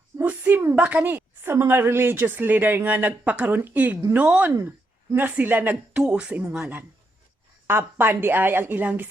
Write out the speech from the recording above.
Musimba kani sa mga religious leader nga nagpakaron ignon nga sila nagtuo sa imong ngalan. Apan di ay ang ilang.